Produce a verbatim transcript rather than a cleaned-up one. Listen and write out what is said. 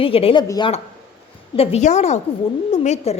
இடையில வியானா. இந்த வியானாவுக்கு ஒன்றுமே தெரியல.